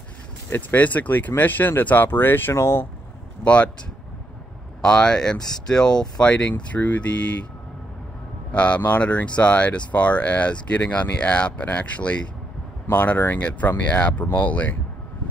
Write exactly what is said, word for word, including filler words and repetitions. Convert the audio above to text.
It's basically commissioned, it's operational, but I am still fighting through the uh, monitoring side as far as getting on the app and actually monitoring it from the app remotely.